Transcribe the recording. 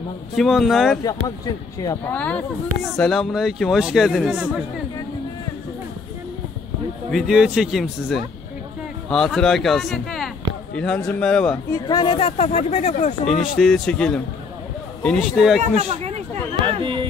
Kim onlar? Yapmak için şey yapalım. Selamünaleyküm, hoş geldiniz. Videoyu çekeyim sizi. Hatıra kalsın. İlhancığım merhaba. İnternete hatta Fadime de görsün. Enişteyi de çekelim. Enişte yakmış.